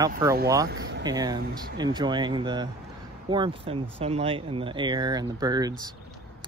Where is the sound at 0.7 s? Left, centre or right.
Right.